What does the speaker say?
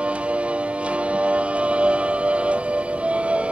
(no speech)